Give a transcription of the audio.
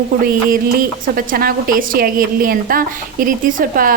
ಕೂಡ ಇರಲಿ, ಸ್ವಲ್ಪ ಚೆನ್ನಾಗೂ ಟೇಸ್ಟಿಯಾಗಿ ಇರಲಿ ಅಂತ ಈ ರೀತಿ ಸ್ವಲ್ಪ.